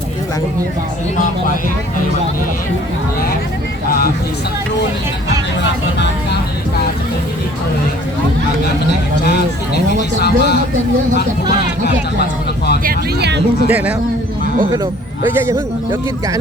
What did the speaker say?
ข้างหลัง ที่มอบไว้ในวันนี้และ อีกสักครู่หนึ่งนะครับในเวลาประมาณ9นาฬิกาจะเป็นพิธีเปิดงานแสดงแห่งชาติซึ่งในปีนี้ทราบว่า ท่านผู้ว่าราชการจังหวัดสกลนคร แจกหรือยัง แจ้งแล้ว โอเคหนูเฮ้ยอย่าเพิ่งเดี๋ยวกินกัน